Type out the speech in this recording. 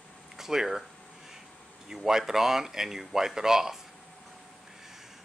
Clear. You wipe it on and you wipe it off.